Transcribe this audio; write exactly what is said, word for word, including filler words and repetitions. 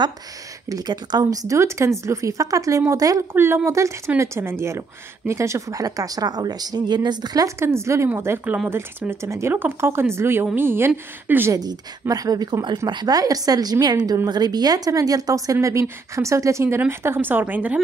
اللي كتلقاوه مسدود كنزلوا فيه فقط les modèles، كل موديل تحت منه الثمن ديالو. ملي كنشوفوا بحال هكا عشرة أو عشرين ديال الناس دخلات كنزلوا les modèles، كل موديل تحت منه الثمن ديالو، كنبقاو كنزلوا يوميا الجديد. مرحبا بكم الف مرحبا. إرسال لجميع المدن المغربية، الثمن ديال التوصيل ما بين خمسة وثلاثين درهم حتى خمسة وأربعين درهم.